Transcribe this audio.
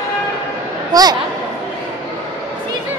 What?